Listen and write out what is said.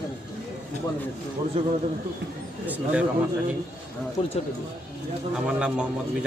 বিসমিল্লাহির রহমানির রহিম। আমার নাম মোহাম্মদ।